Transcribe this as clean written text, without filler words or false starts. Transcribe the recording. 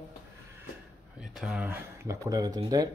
Están las cuerdas de tender.